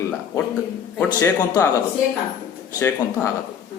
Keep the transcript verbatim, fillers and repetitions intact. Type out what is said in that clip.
ಒಟ್ಟು ಒಟ್ಟು ಶೇಕ್ ಅಂತೂ ಆಗೋದು. ಶೇಕ್ ಆಗ್ತಿತ್ತು. ಶೇಕ್ ಅಂತೂ ಆಗೋದು.